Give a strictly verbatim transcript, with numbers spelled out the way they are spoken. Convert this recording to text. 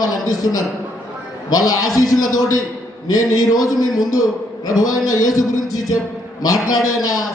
వాళ్ళు అందిస్తున్నారు. వాళ్ళ ఆశీస్సులతోటి నేను ఈరోజు మీ ముందు ప్రభువైన యేసు గురించి చెప్ మాట్లాడే నా.